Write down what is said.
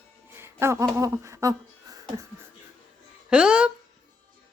เอาเอาเอาเอา ฮึบ